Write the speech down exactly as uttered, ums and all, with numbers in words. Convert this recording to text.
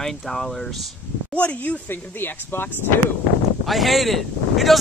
Dollars. What do you think of the Xbox two? I hate it. It doesn't.